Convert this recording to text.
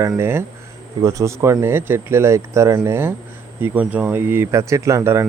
అండి. ఇగో చూసుకోండి, చెట్లు ఇలా ఎక్కుతారండి. ఈ కొంచెం ఈ పెద్ద చెట్లు అంటారండి.